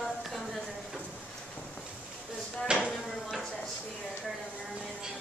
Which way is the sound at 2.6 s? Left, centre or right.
Centre.